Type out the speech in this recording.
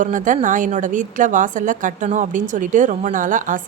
தோரணத்தை நான் என்னோட வீட்டில் வாசலில் கட்டணும் அப்படின்னு சொல்லிட்டு ரொம்ப நாளாக ஆசை.